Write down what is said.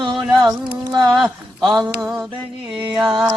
Resulallah, al beni ya.